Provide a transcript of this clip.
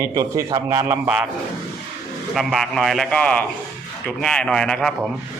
มีจุดที่ทำงานลำบาก ลำบากหน่อยแล้วก็ จุดง่ายหน่อยนะครับผม